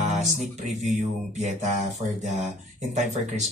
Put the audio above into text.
Sneak preview yung Pieta for the In Time for Christmas.